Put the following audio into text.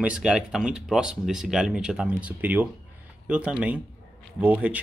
Como esse galho aqui está muito próximo desse galho imediatamente superior, eu também vou retirar.